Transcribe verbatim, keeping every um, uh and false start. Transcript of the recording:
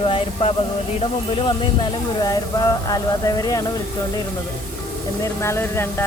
ഗുരുവായൂരപ്പ ഭഗവതിയുടെ മുമ്പിൽ വന്ന് നിന്നാലും ഗുരുവായൂരപ്പ ആലുവ തേവരെയാണ് വിളിച്ചുകൊണ്ടിരുന്നത്. എന്നിരുന്നാലും ഒരു രണ്ടാ.